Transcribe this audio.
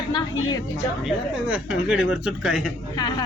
नाही येत. गडीवर चुटका आहे.